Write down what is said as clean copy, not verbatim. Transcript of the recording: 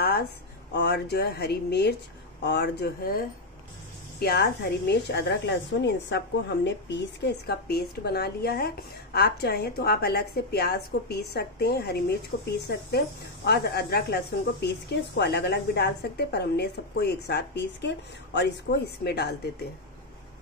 प्याज और जो है हरी मिर्च और जो है प्याज, हरी मिर्च, अदरक, लहसुन, इन सबको हमने पीस के इसका पेस्ट बना लिया है। आप चाहें तो आप अलग से प्याज को पीस सकते हैं, हरी मिर्च को पीस सकते हैं और अदरक लहसुन को पीस के इसको अलग अलग भी डाल सकते हैं, पर हमने सबको एक साथ पीस के और इसको इसमें डाल देते हैं।